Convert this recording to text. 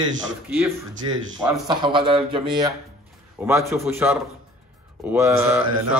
عرفت كيف؟ الدجاج. وألف صحة وهذا للجميع، وما تشوفوا شر، وان شاء.